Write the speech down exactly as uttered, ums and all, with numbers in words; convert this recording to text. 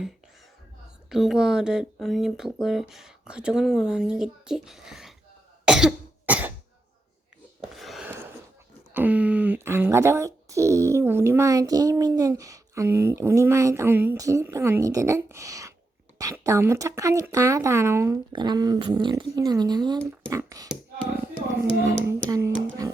누가 내 언니 북을 가져가는 건 아니겠지? 음, 안 가져가겠지. 우리 마을 티미는, 우리 마을 언, 티니핑 언니들은 다 너무 착하니까 나랑 그럼 북연습이나 그냥 해야겠다. 음, 짠.